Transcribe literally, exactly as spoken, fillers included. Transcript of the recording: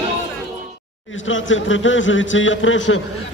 Реєстрація продовжується, і я прошу.